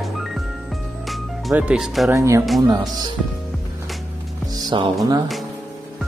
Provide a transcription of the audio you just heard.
В этой стороне у нас сауна.